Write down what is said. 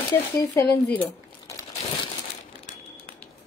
370।